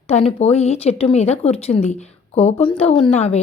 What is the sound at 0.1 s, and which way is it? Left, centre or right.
A woman's voice, left.